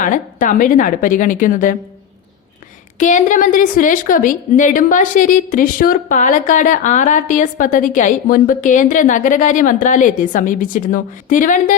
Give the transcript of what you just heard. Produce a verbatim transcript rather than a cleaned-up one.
ആണ് തമിഴ്നാട് പരിഗണിക്കുന്നത്. കേന്ദ്രമന്ത്രി Suresh Gopi Nedumbassery Thrissur Palakkad R R T S പദ്ധതിക്കായി മുൻപ് കേന്ദ്ര നഗരകാര്യ മന്ത്രാലയത്തെ സമീപിച്ചിരുന്നു. തിരുവനന്തപുരം.